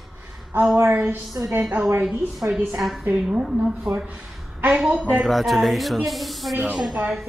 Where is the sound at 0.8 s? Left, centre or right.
Right.